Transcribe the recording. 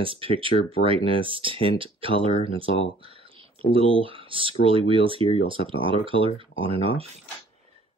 Picture, brightness, tint, color, and it's all little scrolly wheels here. You also have an auto color on and off.